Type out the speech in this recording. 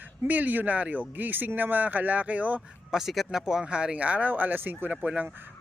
Milyonaryo. Gising na mga kalaki, oh. Pasikat na po ang haring araw. Alas 5 na po ng